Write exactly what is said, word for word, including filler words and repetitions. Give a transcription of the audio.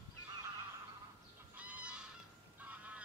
(no speech)